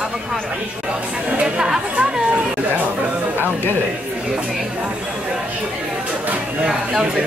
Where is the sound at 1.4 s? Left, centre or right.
Centre.